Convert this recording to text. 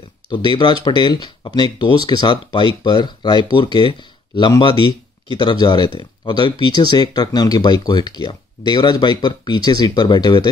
तो देवराज पटेल अपने एक दोस्त के साथ बाइक पर रायपुर के लंबाडीह की तरफ जा रहे थे और तभी पीछे से एक ट्रक ने उनकी बाइक को हिट किया। देवराज बाइक पर पीछे सीट पर बैठे हुए थे।